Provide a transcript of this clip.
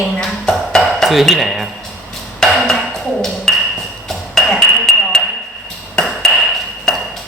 งนะ ซื้อที่ไหนอ่ะ ที่แมคโคร แกะเรียบร้อย